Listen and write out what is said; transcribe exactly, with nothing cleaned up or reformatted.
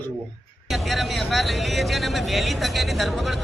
જુઓ. અત્યારે અમે એફઆઈઆર લઈ લઈએ છીએ અને અમે વહેલી તકે એની ધરપકડ.